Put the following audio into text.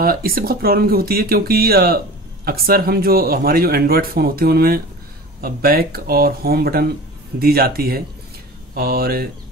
इससे बहुत प्रॉब्लम होती है क्योंकि अक्सर हमारे जो एंड्रॉयड फ़ोन होते हैं उनमें बैक और होम बटन दी जाती है और।